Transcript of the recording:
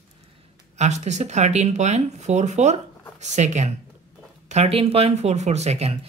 আসতেছে 13.44 second, 13.44 second.